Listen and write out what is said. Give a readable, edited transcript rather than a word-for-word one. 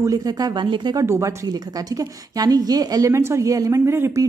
2 लिख रखा है, 1 लिख रखा है और 2 बार 3 लिख रखा है, ठीक है। यानी ये एलिमेंट्स और ये एलिमेंट मेरे रिपीट।